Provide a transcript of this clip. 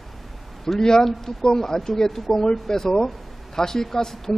분리한 뚜껑 안쪽의 뚜껑을 빼서 다시 가스통.